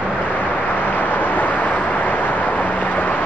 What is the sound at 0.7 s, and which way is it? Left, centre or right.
Vehicle, left.